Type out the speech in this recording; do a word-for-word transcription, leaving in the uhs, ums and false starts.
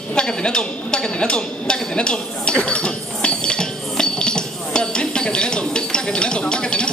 ತಕತಿನ ತುಮ್ ತಕತಿನ ತುಮ್ ತಕತಿನ ತುಮ್ ತದ್ದಿತ್ತಕತಿನ ತುಮ್ ತಕತಿನ ತುಮ್ ತಕತಿನ.